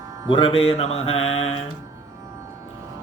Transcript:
குரவே நமஹ.